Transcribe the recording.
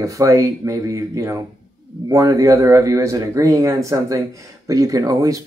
A fight, maybe, you know, one or the other of you isn't agreeing on something, but you can always